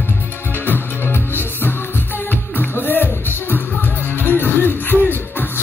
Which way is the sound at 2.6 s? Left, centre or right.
Left.